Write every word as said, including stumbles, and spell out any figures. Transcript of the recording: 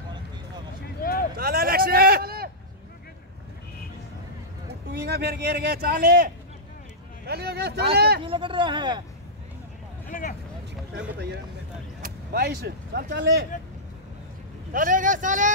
चल अलेक्स उठूंगा फिर घेर गए। चाले चलिए चले लग रहा है। टाइम बताइए। बाईस चल चले चले चले।